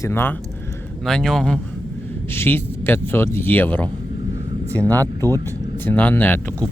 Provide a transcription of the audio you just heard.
Ціна на нього 6500 євро. Ціна тут, ціна нетто.